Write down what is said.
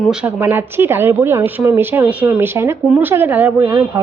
কুমড়ো শাক বানাচ্ছি। ডালের বড়ি অনেক সময় মেশাই, অনেক সময় মেশাই না। কুমড়ো শাকের ডালের বড়ি আমার ভালো।